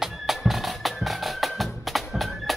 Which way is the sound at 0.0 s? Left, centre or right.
Centre.